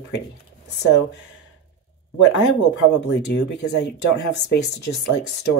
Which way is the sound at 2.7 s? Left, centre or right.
Left.